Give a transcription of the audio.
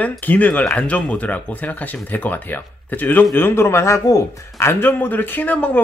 기능을 안전 모드라고 생각하시면 될 것 같아요. 됐죠? 요 정도로만 하고 안전 모드를 키는 방법.